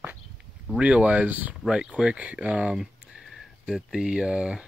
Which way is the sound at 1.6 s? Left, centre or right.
Centre.